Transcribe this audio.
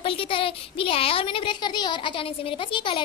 की तरह भी ले आया और मैंने ब्रश कर दी और अचानक से मेरे पास ये कलर।